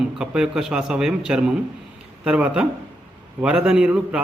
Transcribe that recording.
కప్ప యొక్క శ్వాసావయవం చర్మం. తర్వాత వరద నీరును